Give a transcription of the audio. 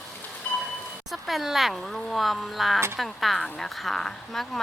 จะเป็นแหล่งรวมร้านต่างๆนะคะ มาก